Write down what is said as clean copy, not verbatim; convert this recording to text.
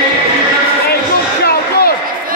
Hey, good, Cal, good.